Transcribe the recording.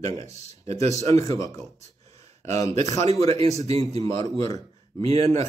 Ding is. Dit is ingewikkeld. Dit gaan nie oor 'n insident nie, maar oor menig.